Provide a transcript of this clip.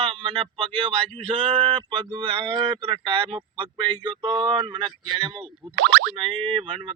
મને પગે બાજુ છે, પગ પેલા ટાયરમાં પગ પડી ગયો તો ને મને કેળેમાં ઊભું થવાતું નહીં વન.